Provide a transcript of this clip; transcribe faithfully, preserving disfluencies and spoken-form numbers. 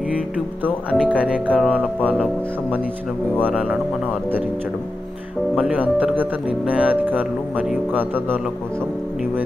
యూట్యూబ్తో అన్ని కార్యకలాపాలకు సంబంధించిన వివరాలను మనం అర్థరించడం మరియు అంతర్గత నిర్ణయాధికారులు మరియు ఖాతాదారుల కోసం నివేదిక.